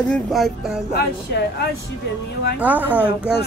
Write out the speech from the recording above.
5,000. Ashi be mi wa. Ah,